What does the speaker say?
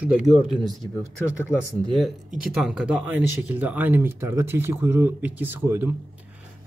Şurada gördüğünüz gibi tırtıklasın diye iki tanka da aynı şekilde aynı miktarda tilki kuyruğu bitkisi koydum.